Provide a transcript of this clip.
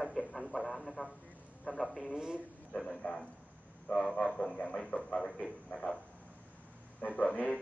7,000 กว่าล้านนะครับสำหรับปีนี้ ดำเนินการ ก็คงยังไม่จบภารกิจนะครับ ในส่วนนี้